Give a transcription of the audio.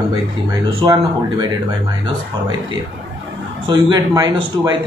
By 3 minus 1 whole divided by minus 4 by 3. So you get minus 2 by